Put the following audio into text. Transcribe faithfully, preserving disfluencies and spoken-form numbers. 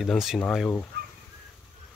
Da ensinar eu.